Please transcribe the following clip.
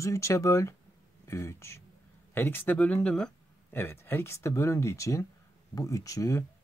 3'e böl 3. Her ikisi de bölündü mü? Evet, her ikisi de bölündüğü için bu 3'ü